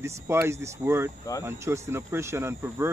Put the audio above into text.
Despise this word and trust in oppression and perversion.